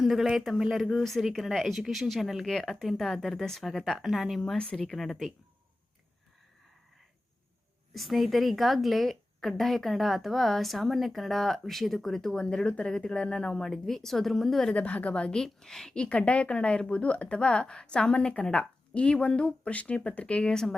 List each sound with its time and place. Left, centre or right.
0.0 s a woman's voice: centre
4.5 s speech: centre
4.8 s a woman's voice: centre
7.9 s a woman's voice: centre
14.7 s speech: left; by 16.0 s centre
16.0 s speech: left